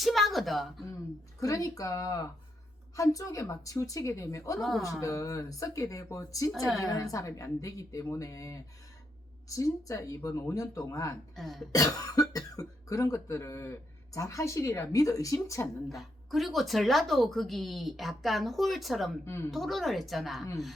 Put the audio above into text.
심하거든. 그러니까 한쪽에 막 치우치게 되면 어느 곳이든 썩게 되고 진짜 일하는 사람이 안 되기 때문에 진짜 이번 5년 동안 그런 것들을 잘 하시리라 믿어 의심치 않는다. 그리고 전라도 거기 약간 홀처럼 토론을 했잖아.